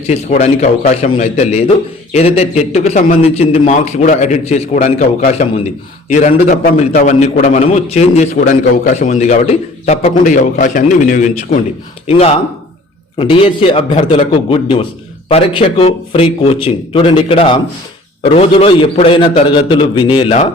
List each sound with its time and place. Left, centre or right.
0.1 s a man's voice: left